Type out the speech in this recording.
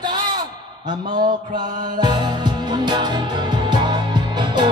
I'm all cried out.